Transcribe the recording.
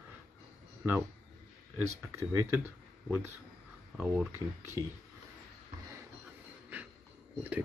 Now is activated with a working key. We'll take.